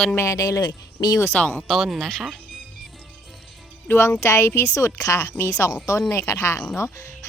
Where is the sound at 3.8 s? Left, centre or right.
Left.